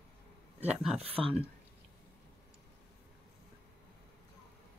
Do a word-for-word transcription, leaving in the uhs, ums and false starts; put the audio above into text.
Let them have fun.